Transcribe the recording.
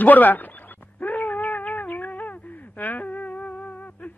போடுவேன்.